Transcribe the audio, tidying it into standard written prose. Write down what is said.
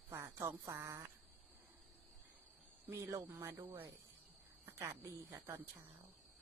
ฟ้าท้องฟ้า มีลมมาด้วย อากาศดีค่ะตอนเช้า